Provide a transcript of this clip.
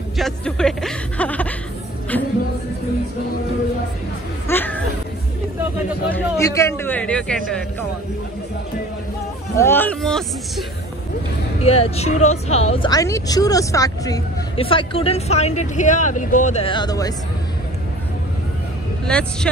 Just do it. You can do it. You can do it. Come on. Almost. Yeah, Churros house. I need Churros factory. If I couldn't find it here, I will go there otherwise. Let's check.